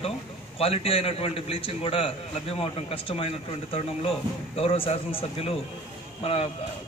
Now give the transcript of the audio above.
quality అయినటువంటి bleaching కూడా లభ్యమవటం కష్టమైనటువంటి తరుణంలో గౌరవ శాసనసభ్యులు మన